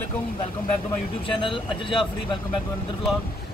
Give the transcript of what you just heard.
Welcome back to my YouTube channel Ajal Jafri, welcome back to another vlog.